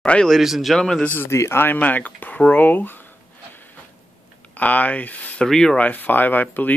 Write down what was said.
Alright, ladies and gentlemen, this is the iMac Pro i3 or i5, I believe.